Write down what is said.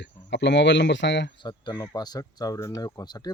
आपला mobile number सांगा. 97659459.